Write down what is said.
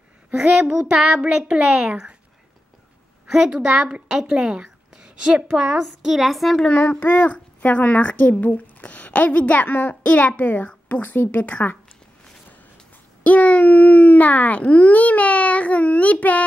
Redoutable éclair. Redoutable éclair. Je pense qu'il a simplement peur, fait remarquer Bou. Évidemment, il a peur, poursuit Petra. Il n'a ni mère ni père.